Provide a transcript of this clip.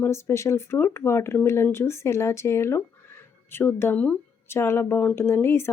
Special fruit water melon juice ఎలా చేయాలో చూద్దాము. చాలా బాగుంటుందండి. ఈ.